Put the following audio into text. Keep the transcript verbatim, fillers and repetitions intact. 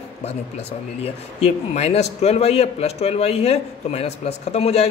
बाद में प्लस वाला ले लिया। ये minus twelve Y है, plus twelve Y है, तो माइनस प्लस खत्म हो जाएगा।